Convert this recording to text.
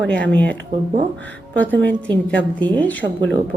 পরে আমি অ্যাড করব। প্রথমে 3 কাপ দিয়ে সবগুলো।